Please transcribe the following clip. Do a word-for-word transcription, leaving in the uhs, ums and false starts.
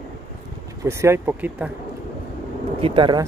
Pues sí hay poquita, poquita raza.